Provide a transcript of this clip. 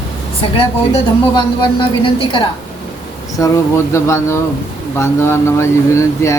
सगळ्या बौद्ध धम्म बांधवांना विनंती करा. सर्व बौद्ध बांधवांना माझी विनंती आहे.